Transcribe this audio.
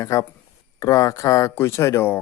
นะครับ ราคากุยช่ายดอก